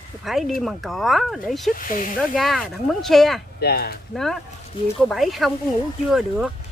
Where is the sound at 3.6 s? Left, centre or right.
Left.